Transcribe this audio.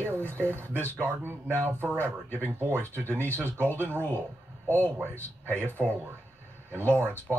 Always did. This garden now forever giving voice to Denise's golden rule, always pay it forward. In Lawrence,